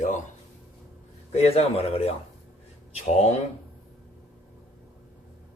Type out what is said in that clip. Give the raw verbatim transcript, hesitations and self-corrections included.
그 여자가 뭐라 그래요? 종.